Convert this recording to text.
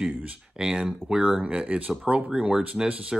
And where it's appropriate, where it's necessary.